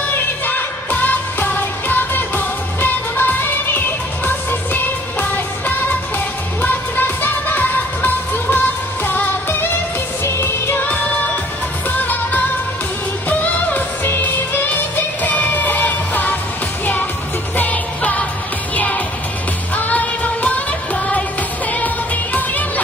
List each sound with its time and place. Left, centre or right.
0.1 s music of asia: left
10.2 s music: left
10.8 s music: left
15.2 s music: left
17.6 s music: left
19.7 s music: left